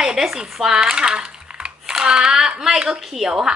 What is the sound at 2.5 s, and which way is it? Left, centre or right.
Speech, centre.